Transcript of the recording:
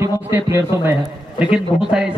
टीमों के प्लेयर्सों में है, लेकिन बहुत सारे।